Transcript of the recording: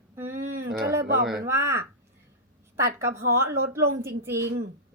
ก็เลยบอกมันว่า ตัดกระเพาะลดลงจริง